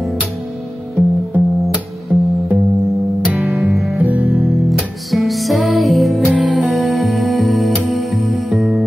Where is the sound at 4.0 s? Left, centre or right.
Right.